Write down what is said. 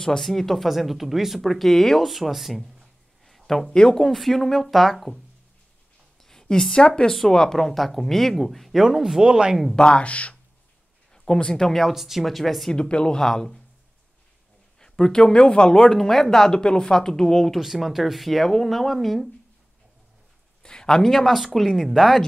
Sou assim e estou fazendo tudo isso porque eu sou assim. Então, eu confio no meu taco. E se a pessoa aprontar comigo, eu não vou lá embaixo, como se então minha autoestima tivesse ido pelo ralo. Porque o meu valor não é dado pelo fato do outro se manter fiel ou não a mim. A minha masculinidade